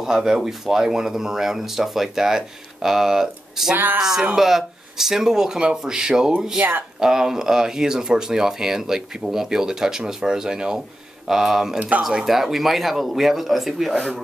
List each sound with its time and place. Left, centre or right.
0.0 s speech: centre
3.7 s speech: right
4.0 s a man's voice: centre